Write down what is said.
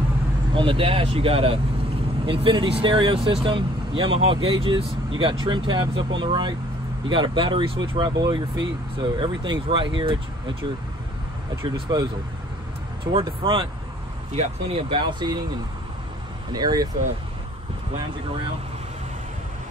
On the dash, you got a Infinity stereo system, Yamaha gauges, you got trim tabs up on the right, you got a battery switch right below your feet, so everything's right here at your disposal. Toward the front, you got plenty of bow seating and an area for lounging around.